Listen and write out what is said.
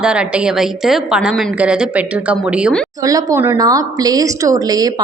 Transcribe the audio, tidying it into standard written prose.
ஆதார் அட்டையை வைத்து பணம் என்கிறது பெற்றுக்க முடியும். சொல்ல போகணுன்னா ப்ளே ஸ்டோர்லேயே.